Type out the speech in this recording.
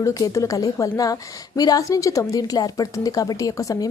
కేతుల కలయిక వలన మీ రాశి నుంచి 9 ఇంట్లో ఏర్పడుతుంది. కాబట్టి ఈ యొక్క సమయం.